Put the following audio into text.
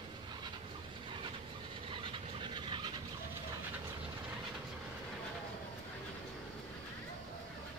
(no speech)